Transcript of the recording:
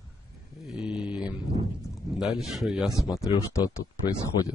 И дальше я смотрю, что тут происходит.